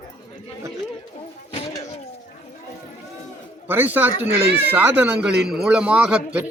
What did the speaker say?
பறைசாற்று நிலை சாதனங்களின் மூலமாக.